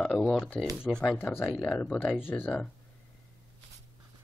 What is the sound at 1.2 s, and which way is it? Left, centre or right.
Speech, left.